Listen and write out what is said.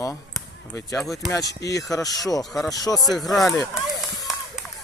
Вытягивает мяч. И хорошо, хорошо сыграли.